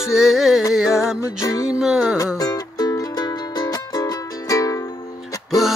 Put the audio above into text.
Say I'm a dreamer, but